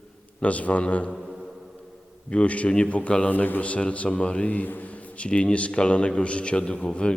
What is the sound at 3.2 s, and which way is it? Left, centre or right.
A man's voice, left.